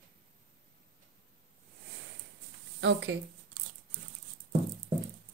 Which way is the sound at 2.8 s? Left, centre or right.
Right.